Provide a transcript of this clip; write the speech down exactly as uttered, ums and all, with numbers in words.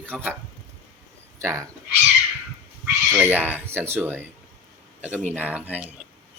ข้าวผัด จาก ภรรยาแสนสวย แล้วก็มีน้ำให้